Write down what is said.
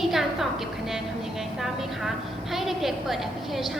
การสอบเก็บคะแนนทำยังไงทราบไหมคะ ให้เด็กๆเปิดแอปพลิเคชัน